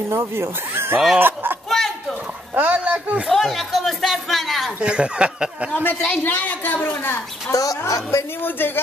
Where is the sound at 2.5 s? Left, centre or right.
Right.